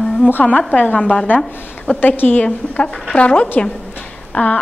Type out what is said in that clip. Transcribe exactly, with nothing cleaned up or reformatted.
Мухаммад пайгамбар, да, вот такие, как пророки.